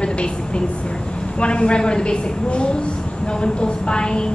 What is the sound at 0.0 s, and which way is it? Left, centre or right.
A woman's voice, left.